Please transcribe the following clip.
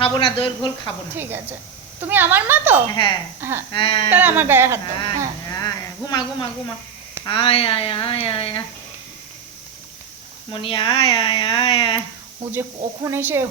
খাবো না, দইয়ের ঘোল খাবো না। ঠিক আছে, তুমি আমার মা তো? হ্যাঁ। হ্যাঁ। হ্যাঁ। তাহলে আমার গায়ে হাত দাও। হ্যাঁ। হ্যাঁ, ঘুমা ঘুমা ঘুমা, আয় আয় আয় আয় আয় মনি, আয় আয় আয় আয়। ও যে কখন এসে।